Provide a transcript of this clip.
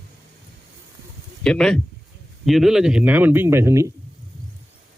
เห็นไหม ยืนแล้วเราจะเห็นน้ำมันวิ่งไปทางนี้